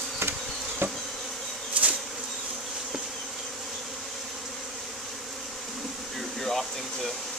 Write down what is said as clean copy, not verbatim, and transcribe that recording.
You're opting to.